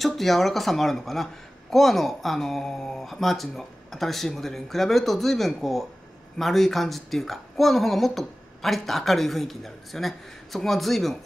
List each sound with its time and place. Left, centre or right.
0.0 s speech: centre